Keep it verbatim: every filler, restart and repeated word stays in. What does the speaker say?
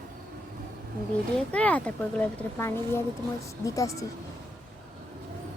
Video করে তারপর ওগুলোর ভিতরে পানি দিয়া দিতে দিতেছি।